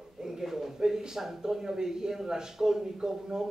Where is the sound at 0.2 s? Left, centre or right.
Centre.